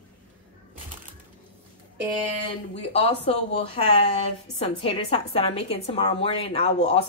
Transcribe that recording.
And we also will have some tater tots that I'm making tomorrow morning. I will also